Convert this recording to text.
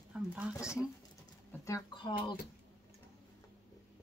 Unboxing, but they're called.